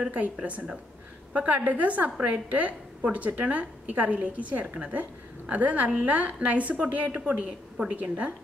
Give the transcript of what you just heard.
ഒരു കൈപ്രസ് ഉണ്ടാവും. അപ്പോൾ കടുക് സെപ്പറേറ്റ് പൊടിച്ചിട്ടാണ് ഈ കറിയിലേക്ക് ചേർക്കണത്. അത് നല്ല നൈസ് പൊടിയായിട്ട് പൊടിക്കണ്ട.